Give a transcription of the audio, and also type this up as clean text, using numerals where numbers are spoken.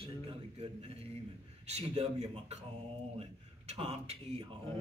Got a good name, and C.W. McCall and Tom T. Hall.